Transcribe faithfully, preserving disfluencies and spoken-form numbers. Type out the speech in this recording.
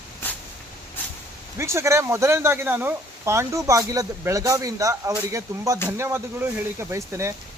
ವೀಕ್ಷಕರೇ, ಮೊದಲನೇದಾಗಿ ನಾನು ಪಾಂಡು ಬಾಗಿಲ ಬೆಳಗಾವಿಯಿಂದ ಅವರಿಗೆ ತುಂಬಾ ಧನ್ಯವಾದಗಳು ಹೇಳಲಿಕ್ಕೆ ಬಯಸ್ತೇನೆ.